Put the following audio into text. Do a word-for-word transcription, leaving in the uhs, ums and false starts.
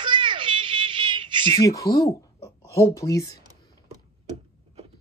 You see a clue. Hold, please.